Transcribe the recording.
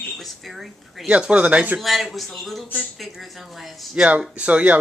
It was very pretty. Yeah, it's one of the nicer. I'm glad it was a little bit bigger than last year. Yeah, so yeah,